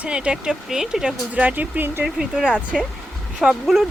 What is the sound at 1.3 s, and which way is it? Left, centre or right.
Speech, right.